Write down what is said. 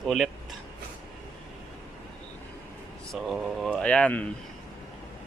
Ulit. So, ayan.